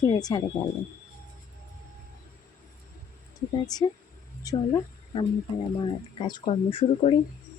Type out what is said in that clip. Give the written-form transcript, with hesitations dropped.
ছেড়ে ছাড়ে গেল। ঠিক আছে, চলো আমি এবার আমার কাজকর্ম শুরু করি।